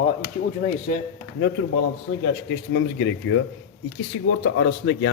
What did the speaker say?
A2 ucuna ise nötr bağlantısını gerçekleştirmemiz gerekiyor. İki sigorta arasındaki yani